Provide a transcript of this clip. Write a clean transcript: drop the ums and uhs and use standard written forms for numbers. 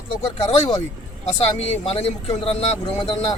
लवकर कारवाई व्हावी असं आम्ही माननीय मुख्यमंत्र्यांना, गृहमंत्र्यांना.